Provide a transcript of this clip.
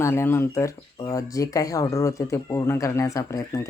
आल्यानंतर जे काही ऑर्डर होते ते पूर्ण करण्याचा प्रयत्न.